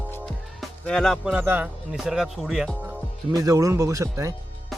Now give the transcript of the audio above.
तर याला आपण आता निसर्गात सोडूया. तुम्ही जवळून बघू शकताय.